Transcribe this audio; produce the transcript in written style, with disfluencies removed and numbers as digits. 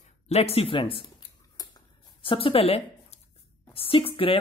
Let's see friends. सबसे पहले 6 graph.